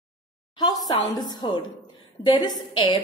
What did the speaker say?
How sound is heard. There is air.